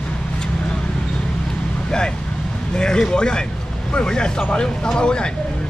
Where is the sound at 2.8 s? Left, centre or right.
Centre.